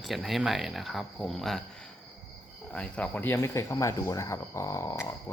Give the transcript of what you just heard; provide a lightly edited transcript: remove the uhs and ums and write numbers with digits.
เขียนให้ใหม่นะครับผม อันนี้สำหรับคนที่ยังไม่เคยเข้ามาดูนะครับ แล้วก็ตัว